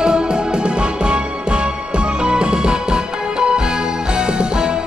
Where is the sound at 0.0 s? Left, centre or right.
Centre.